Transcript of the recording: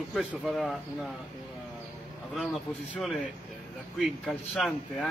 Su questo avrà una posizione da qui incalzante.